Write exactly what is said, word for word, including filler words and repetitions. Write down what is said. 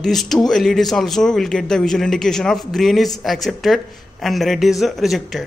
These two L E Ds also will get the visual indication of green is accepted and red is rejected.